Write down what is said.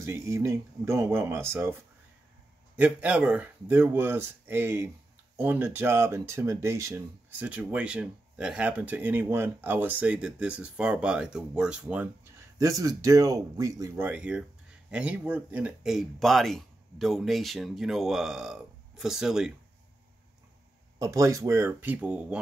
Evening. I'm doing well myself. If ever there was a on-the-job intimidation situation that happened to anyone, I would say that this is far by the worst one. This is Daryl Wheatley right here, and he worked in a body donation, facility, a place where people